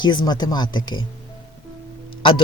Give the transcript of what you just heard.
З математики. А до